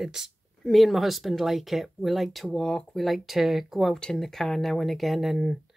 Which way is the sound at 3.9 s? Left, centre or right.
Centre.